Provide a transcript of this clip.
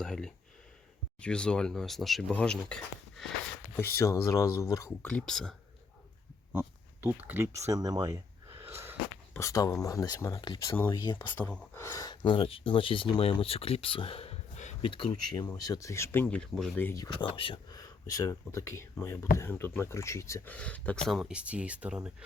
Взагалі. Візуально ось наш багажник. Ось все, зразу вверху кліпса. Тут кліпси немає. Поставимо, десь в мене кліпси нові є, поставимо. Значить, знімаємо цю кліпсу, відкручуємо ось цей шпиндель, може, де їх дів. А, ось. Ось він отакий має бути, він тут накручується. Так само і з цієї сторони.